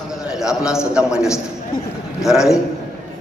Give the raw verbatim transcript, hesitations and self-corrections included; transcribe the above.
राहिलं आपला असं दमाने असतं. धरा रे.